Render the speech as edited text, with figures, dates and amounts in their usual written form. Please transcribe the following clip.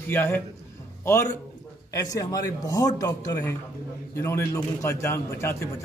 किया है। और ऐसे हमारे बहुत डॉक्टर हैं जिन्होंने लोगों का जान बचाते बचाते।